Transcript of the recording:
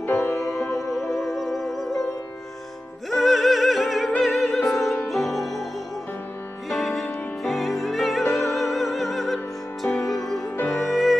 There is a balm in Gilead to